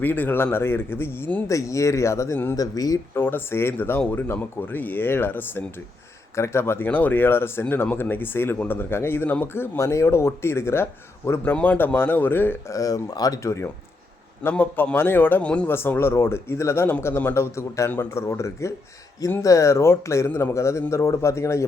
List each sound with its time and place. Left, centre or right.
0.0 s speech: left
1.5 s speech: left
2.6 s speech: left
3.2 s speech: left
11.5 s speech: left
12.6 s speech: left
14.5 s speech: centre
15.6 s speech: left